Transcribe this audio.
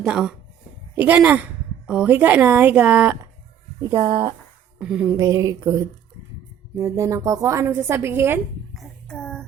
Na oh. Higa na. Oh, higa na, higa. Higa. Very good. Nood na ng Coco. Anong sasabihin? Coco.